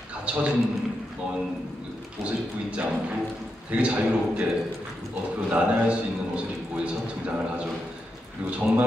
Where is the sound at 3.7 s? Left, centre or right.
Centre.